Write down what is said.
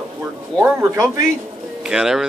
We're warm, we're comfy. Got everything.